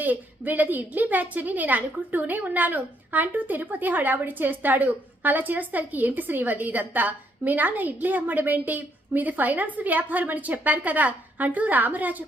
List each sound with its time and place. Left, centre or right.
0.0 s a woman's voice: right